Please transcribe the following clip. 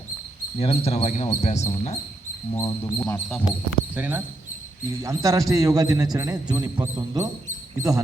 ನಿರಂತರವಾಗಿ ನಾವು ಅಭ್ಯಾಸವನ್ನು ಒಂದು ಮಾಡ್ತಾ ಹೋಗ್ಬೋದು, ಸರಿನಾ? ಈ ಅಂತಾರಾಷ್ಟ್ರೀಯ ಯೋಗ ದಿನಾಚರಣೆ ಜೂನ್ 21 ಇದು.